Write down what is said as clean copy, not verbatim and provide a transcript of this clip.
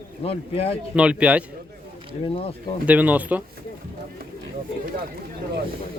05 05 90 90.